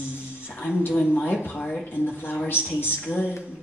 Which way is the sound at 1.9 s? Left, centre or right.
Left.